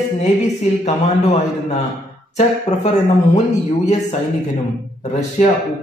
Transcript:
Navy seal commando ആയിരുന്ന ചക്ക് prefer എന്ന മുൻ US സൈനികനും റഷ്യ